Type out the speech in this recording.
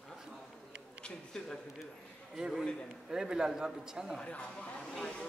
ए बिलाल, थोड़ा पीछे ना।